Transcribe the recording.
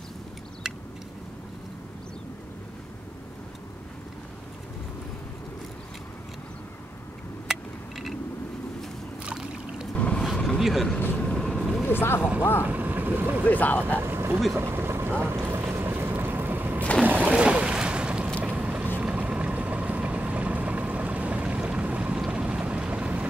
很厉害的。你没撒好吧？你会不会撒吧？不会撒。啊。